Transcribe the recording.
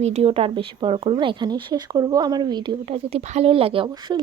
ভিডিওটা আর বেশি বড় করবো না, এখানেই শেষ করব। আমার ভিডিওটা যদি ভালো লাগে অবশ্যই।